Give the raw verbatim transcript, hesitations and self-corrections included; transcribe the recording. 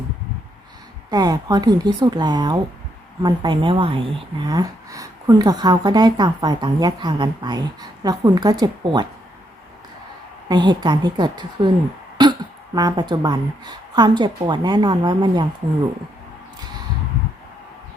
แต่พอถึงที่สุดแล้วมันไปไม่ไหวนะ คุณกับเขาก็ได้ต่างฝ่ายต่างแยกทางกันไป แล้วคุณก็เจ็บปวด ในเหตุการณ์ที่เกิดขึ้น มาปัจจุบัน ความเจ็บปวดแน่นอนว่ามันยังคงอยู่